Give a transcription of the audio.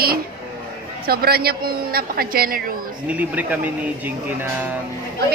Sobra niya pong napaka-generous. Nilibre kami ni Jinky ng